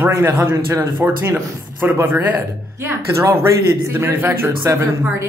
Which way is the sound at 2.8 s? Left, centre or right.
Right.